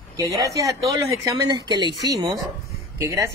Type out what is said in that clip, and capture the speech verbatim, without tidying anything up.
Que gracias a todos los exámenes que le hicimos, que gracias